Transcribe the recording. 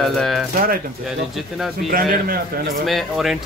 है, सारा आइटम यानी जितना भी है में आता है इसमें।